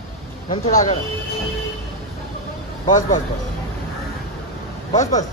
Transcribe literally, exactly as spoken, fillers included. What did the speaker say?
Ma'am थोड़ा आगे। बस बस बस बस बस।